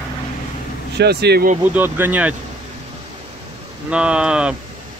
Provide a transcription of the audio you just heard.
Сейчас я его буду отгонять на